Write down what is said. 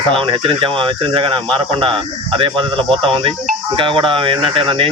ఆమెను హెచ్చరించాము. హెచ్చరించగా మారకుండా అదే పద్ధతిలో పోతా ఉంది. ఇంకా కూడా ఏంటంటే నన్ను ఏం